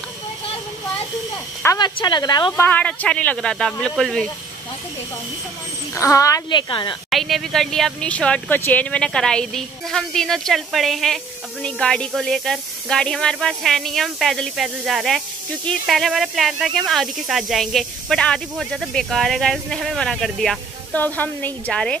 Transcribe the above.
अब अच्छा लग रहा है, वो पहाड़ अच्छा नहीं लग रहा था बिल्कुल भी। हाँ आज लेकर आना। भाई ने भी कर लिया अपनी शर्ट को चेंज, मैंने कराई दी। हम तीनों चल पड़े हैं अपनी गाड़ी को लेकर। गाड़ी हमारे पास है नहीं, हम पैदल ही पैदल जा रहे हैं, क्योंकि पहले हमारा प्लान था कि हम आदि के साथ जाएंगे, बट आदि बहुत ज़्यादा बेकार है गाइस, उसने हमें मना कर दिया, तो अब हम नहीं जा रहे।